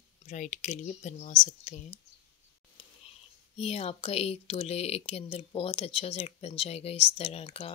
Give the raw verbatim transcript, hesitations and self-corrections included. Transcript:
Bride के लिए बनवा सकते हैं। ये आपका एक तोले के अंदर बहुत अच्छा सेट बन जाएगा इस तरह का।